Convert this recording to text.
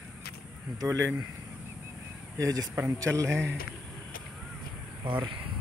दो लेन ये जिस पर हम चल रहे हैं और।